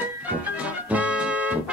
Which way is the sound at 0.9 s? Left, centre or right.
Right.